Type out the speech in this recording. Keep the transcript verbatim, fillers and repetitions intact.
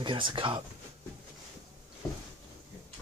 Get us a cup.